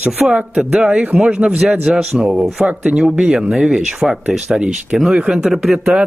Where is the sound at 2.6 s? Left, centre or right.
Right.